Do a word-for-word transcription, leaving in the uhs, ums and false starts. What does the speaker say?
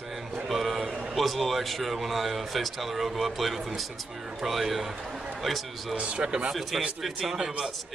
Same, but uh, was a little extra when I uh, faced Tyler Ogle. I played with him since we were probably, uh, I guess it was uh, Struck him out the fifteen, first three times. fifteen to about.